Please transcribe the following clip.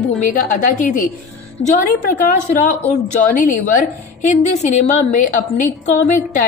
भूमिका अदा की थी। जॉनी प्रकाश राव उर्फ Johnny liver Hindi cinema में अपनी कॉमिक।